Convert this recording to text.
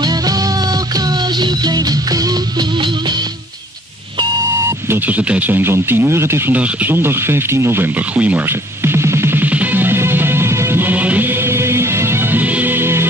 Dat was de tijd zijn van 10 uur. Het is vandaag zondag 15 november. Goedemorgen.